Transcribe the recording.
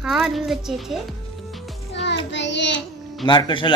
हाँ, और भी बच्चे थे। मार्केट से।